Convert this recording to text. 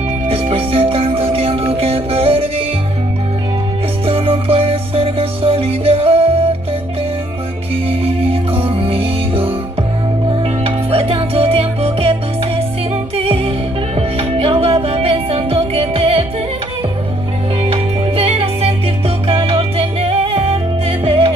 Después de tanto tiempo que perdí, esto no puede ser casualidad, te tengo aquí conmigo. Fue tanto tiempo que pasé sin ti, me ahogaba pensando que te perdí. Volver a sentir tu calor, tenerte de.